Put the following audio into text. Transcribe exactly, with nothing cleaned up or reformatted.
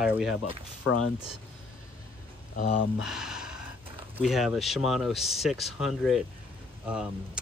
We have up front. Um, we have a Shimano six hundred um,